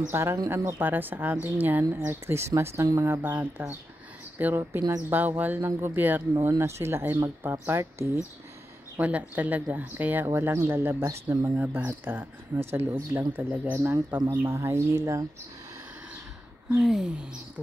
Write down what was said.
Parang ano para sa atin yan, Christmas ng mga bata. Pero pinagbawal ng gobyerno na sila ay magpa-party. Wala talaga. Kaya walang lalabas ng mga bata. Nasa loob lang talaga ng pamamahay nila. Ay.